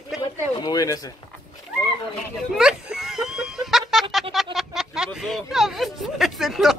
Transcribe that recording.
¿Cómo viene ese? ¿Qué pasó? Se sentó.